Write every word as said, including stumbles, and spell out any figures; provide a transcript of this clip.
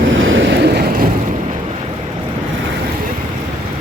(no speech)